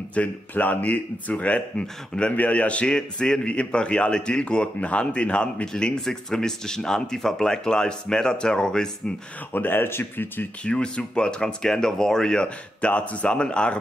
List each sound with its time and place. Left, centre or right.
0.1 s speech: left
1.8 s speech: left
2.3 s speech: left
2.9 s speech: centre
5.9 s speech: centre
9.5 s speech: left
10.6 s speech: left
12.4 s speech: left